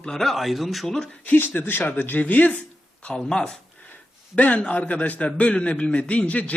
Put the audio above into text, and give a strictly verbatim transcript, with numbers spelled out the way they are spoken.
Ayrılmış olur. Hiç de dışarıda ceviz kalmaz. Ben arkadaşlar bölünebilme deyince